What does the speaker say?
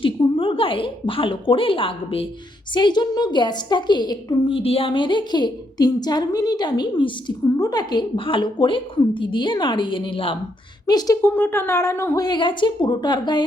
কুমড়োর গায়ে ভালো করে লাগবে। সেই জন্য গ্যাসটাকে একটু মিডিয়ামে রেখে 3-4 মিনিট আমি মিষ্টি কুমড়োটাকে ভালো করে খুন্তি দিয়ে নাড়িয়ে নিলাম। মিষ্টি কুমড়োটা নাড়ানো হয়ে গেছে, পুরোটার গায়ে।